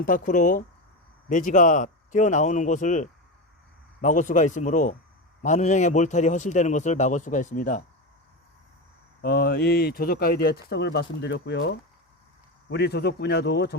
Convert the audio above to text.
안팎으로 매지가 튀어나오는 것을 막을 수가 있으므로 많은 양의 몰탈이 허실되는 것을 막을 수가 있습니다. 이 조적 가이드의 특성을 말씀드렸고요. 우리 조적 분야도.